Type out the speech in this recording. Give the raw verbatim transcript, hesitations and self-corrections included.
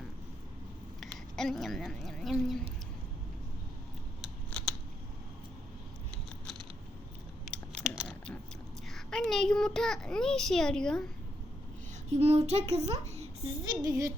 Anne, yumurta ne işe yarıyor? Yumurta kızım sizi büyüt.